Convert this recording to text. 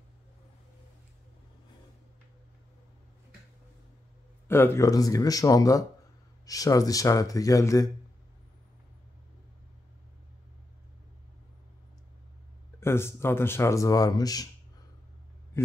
Evet, gördüğünüz gibi şu anda şarj işareti geldi. Evet, zaten şarjı varmış.